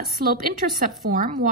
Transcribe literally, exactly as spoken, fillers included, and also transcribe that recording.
Slope-intercept form,